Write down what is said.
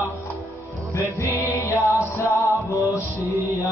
בביאת המשיח.